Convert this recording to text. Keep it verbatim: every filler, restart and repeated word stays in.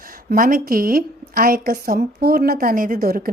మనకి ఆ యొక్క సంపూర్ణత అనేది దొరికి.